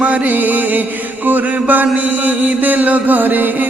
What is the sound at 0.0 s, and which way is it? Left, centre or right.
Music, right.